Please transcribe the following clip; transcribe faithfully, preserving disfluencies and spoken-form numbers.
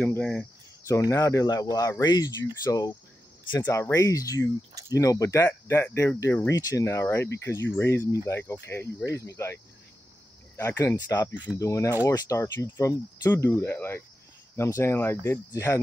What I'm saying? So now they're like, well, I raised you, so since I raised you, you know, but that, that they're, they're reaching now, right? Because you raised me, like, okay, you raised me, like, I couldn't stop you from doing that or start you from to do that. Like, you know what I'm saying? Like, they just have